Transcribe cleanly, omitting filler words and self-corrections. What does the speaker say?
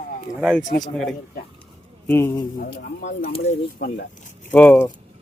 என்னடா இது சின்ன சின்ன கடை. ம் ம் ம். அதில் நம்மால் நம்மளே ரீச் பண்ணல. ஓ.